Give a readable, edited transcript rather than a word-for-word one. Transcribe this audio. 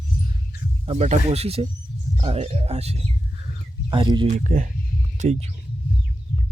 આ બટાકું ઓછી છે, આ છે, આ રહ્યું. જોઈએ કે થઈ ગયું.